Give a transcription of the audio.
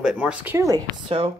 Bit more securely. So.